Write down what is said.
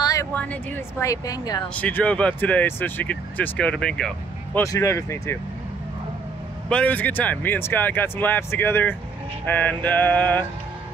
All I want to do is play bingo. She drove up today so she could just go to bingo. Well, she rode with me too. But it was a good time. Me and Scott got some laps together, and